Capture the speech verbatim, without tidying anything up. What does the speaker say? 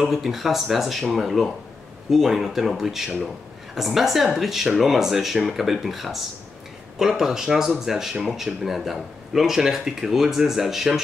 את פנחס, ואז השם אומר לא, הוא אני נותן לו ברית שלום. אז מה זה הברית שלום הזה שמקבל פנחס? כל הפרשה הזאת זה על שמות של בני אדם. לא משנה איך תקראו את זה, זה על שם.